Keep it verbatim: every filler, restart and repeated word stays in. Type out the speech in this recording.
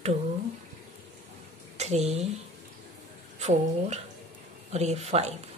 To, three, four और ये five.